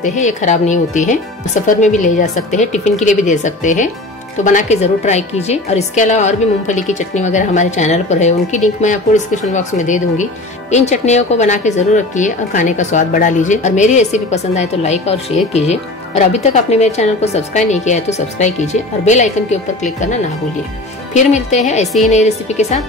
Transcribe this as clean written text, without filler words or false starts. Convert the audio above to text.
हैं, ये खराब नहीं होती है। सफ़र में भी ले जा सकते हैं, टिफिन के लिए भी दे सकते हैं। तो बना के ज़रूर ट्राई कीजिए। और इसके अलावा और भी मूंगफली की चटनी वगैरह हमारे चैनल पर है, उनकी लिंक मैं आपको डिस्क्रिप्शन बॉक्स में दे दूंगी। इन चटनियों को बना के ज़रूर रखिए और खाने का स्वाद बढ़ा लीजिए। और मेरी रेसिपी पसंद आए तो लाइक और शेयर कीजिए। और अभी तक आपने मेरे चैनल को सब्सक्राइब नहीं किया है तो सब्सक्राइब कीजिए और बेल आइकन के ऊपर क्लिक करना ना भूलिए। फिर मिलते हैं ऐसी ही नई रेसिपी के साथ।